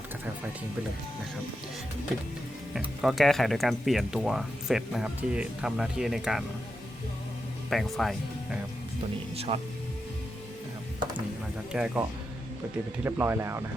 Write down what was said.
กระแสไฟทิ้งไปเลยนะครับ ปิดเนี่ยก็แก้ไขโดยการเปลี่ยนตัว FET นะครับที่ทำหน้าที่ในการ แปลงไฟนะครับ ตัวนี้ช็อต นะครับนี่หลังจากแก้ก็เปิดติดเป็นที่เรียบร้อยแล้วนะครับ